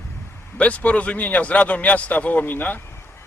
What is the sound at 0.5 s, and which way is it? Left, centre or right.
Speech, left.